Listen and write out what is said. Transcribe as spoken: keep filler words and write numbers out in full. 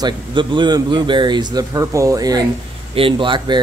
Like the blue in blueberries, the purple in, Right. in blackberries.